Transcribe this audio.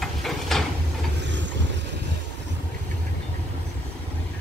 (no speech)